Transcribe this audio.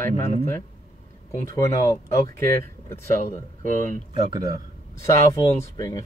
5 maanden terug. Komt gewoon al elke keer hetzelfde. Gewoon Elke dag. S'avonds ben ik met